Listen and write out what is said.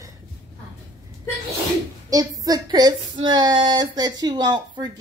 It's a Christmas that you won't forget.